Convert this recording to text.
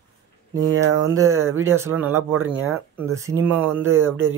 நீங்கள் வந்து வீடியோஸ்லாம் நல்லா போடுறீங்க. இந்த சினிமா வந்து அப்படியே.